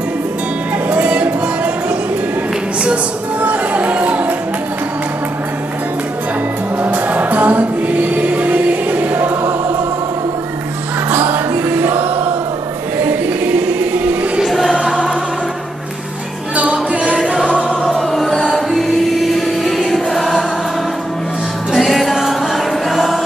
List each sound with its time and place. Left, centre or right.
1.0 s music: right
3.3 s chatter: right
6.8 s music: right
11.1 s music: right
14.4 s choir: centre
16.9 s music: right
17.2 s music: centre
17.5 s music: left
17.8 s music: centre
19.9 s choir: centre
21.7 s music: centre